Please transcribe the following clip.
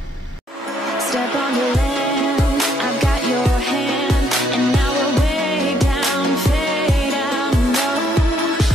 Step on the land, I've got your hand, and now we're way down, fade out, no.